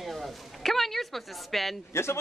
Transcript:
Come on, you're supposed to spin. You're supposed